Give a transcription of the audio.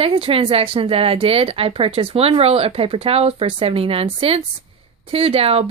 Second transaction that I did, I purchased one roll of paper towels for 79 cents, two Dial.